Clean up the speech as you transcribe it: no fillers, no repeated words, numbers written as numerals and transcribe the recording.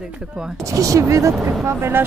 Какво е? Всички ще видят каква беля.